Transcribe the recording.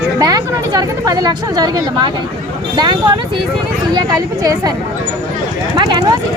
Bank నుండి జరిగింది 10 లక్షలు జరిగింది మాకైతే. బ్యాంకు వాళ్ళు సీసీని సీఏ కలిపి చేశారు. మాకు ఎన్ఓసి.